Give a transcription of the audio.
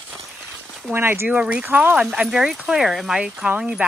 When I do a recall, I'm very clear. Am I calling you back?